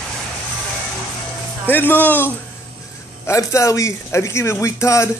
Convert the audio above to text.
Hello! I'm sorry, I became a retard.